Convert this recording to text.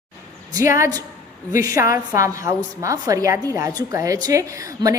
જ્યાં જ વિશાળ ફાર્મ હાઉસમાં ફરિયાદી રાજુ કહે છે, મને.